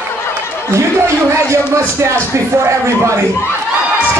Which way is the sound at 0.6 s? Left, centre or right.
Right.